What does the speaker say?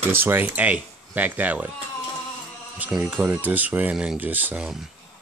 This way. Hey, back that way. I'm just gonna record it this way and then just.